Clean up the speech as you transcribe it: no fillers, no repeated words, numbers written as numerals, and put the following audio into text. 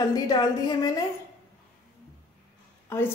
हल्दी डाल दी है मैंने और।